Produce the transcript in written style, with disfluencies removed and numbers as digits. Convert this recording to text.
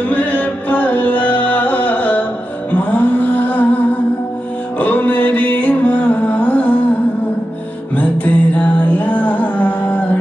में पला। माँ ओ मेरी माँ, मैं तेरा।